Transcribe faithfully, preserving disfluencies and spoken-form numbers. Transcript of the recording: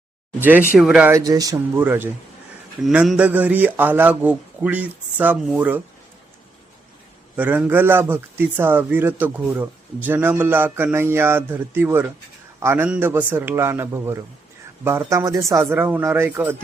जय शिवराय, जय शंभूराजे. नंदघरी आला गोकुळीचा मोर, रंगला भक्तीचा अविरत घोर, जन्मला कन्हैया धरतीवर, आनंद पसरला नभवर. भारतामध्ये साजरा होणारा एक अति.